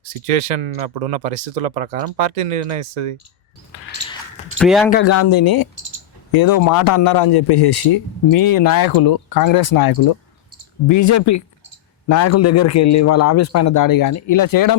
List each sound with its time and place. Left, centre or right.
0.3 s speech: right
4.5 s a man's voice: centre
4.9 s a man's voice: centre